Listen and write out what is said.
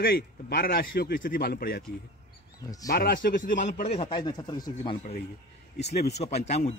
गई तो 12 राशियों की स्थिति मालूम पड़ जाती है। 12 राशियों की स्थिति मालूम पड़ गई, 27 नक्षत्र की स्थिति मालूम पड़ गई है। इसलिए विश्व पंचांग।